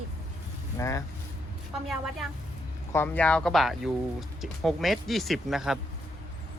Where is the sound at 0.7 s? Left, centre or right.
Centre.